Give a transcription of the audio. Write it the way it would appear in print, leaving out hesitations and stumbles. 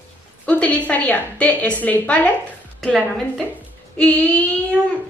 Utilizaría The Slay Palette, claramente. Y...